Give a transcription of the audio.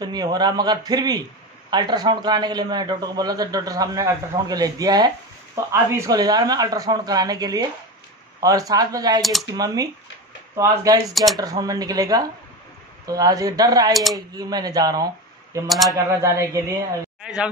तो नहीं हो रहा, मगर फिर भी अल्ट्रासाउंड कराने के लिए मैं डॉक्टर को बोला था, डॉक्टर साहब ने अल्ट्रासाउंड के लिए दिया है। तो अभी इसको ले जा रहा मैं अल्ट्रासाउंड कराने के लिए, और साथ में जाएगी इसकी मम्मी। तो आज गाइस इसके अल्ट्रासाउंड में निकलेगा। तो आज ये डर रहा है ये कि मैं नहीं जा रहा हूँ, ये मना कर रहा है जाने के लिए। गाइस हम।